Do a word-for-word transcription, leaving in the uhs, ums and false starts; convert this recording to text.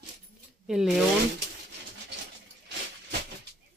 El león.